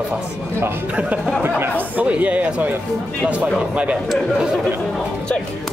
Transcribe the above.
Fast. Ah, quick maths. Oh wait, yeah, sorry. Plus 5K, my bad. Check.